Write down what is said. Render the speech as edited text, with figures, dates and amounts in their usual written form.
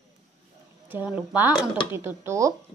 Jangan lupa untuk ditutup.